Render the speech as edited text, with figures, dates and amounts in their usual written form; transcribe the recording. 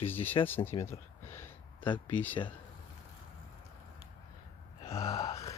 60 сантиметров, так 50. Ах.